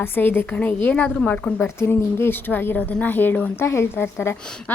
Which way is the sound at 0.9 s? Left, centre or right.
Centre.